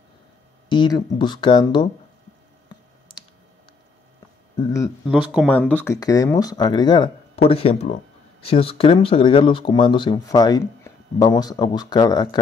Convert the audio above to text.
ir buscando los comandos que queremos agregar. Por ejemplo, si nos queremos agregar los comandos en File, vamos a buscar acá.